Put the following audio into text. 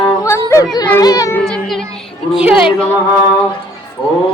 বন্ধ করে কি হয়ে গেল? নমঃ।